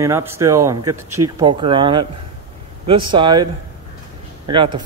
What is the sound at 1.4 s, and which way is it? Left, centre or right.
Speech, right.